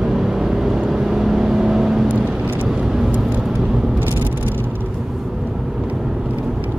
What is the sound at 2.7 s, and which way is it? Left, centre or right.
Vehicle, centre.